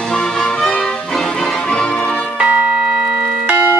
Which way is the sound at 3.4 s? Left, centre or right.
Right.